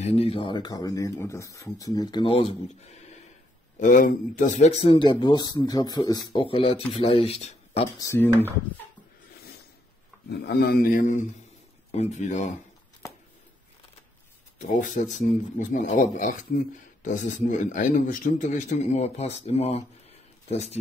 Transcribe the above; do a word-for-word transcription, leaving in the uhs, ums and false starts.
Handy-Ladekabel nehmen und das funktioniert genauso gut. Ähm, das Wechseln der Bürstenköpfe ist auch relativ leicht. Abziehen, einen anderen nehmen und wieder draufsetzen. Muss man aber beachten, dass es nur in eine bestimmte Richtung immer passt, immer, dass die